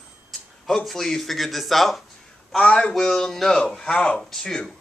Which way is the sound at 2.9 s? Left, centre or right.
Centre.